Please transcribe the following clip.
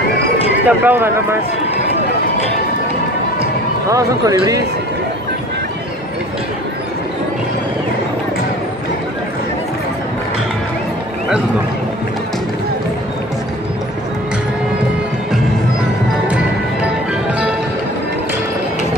Te aplauda nada más. No, son colibríes. Esos no.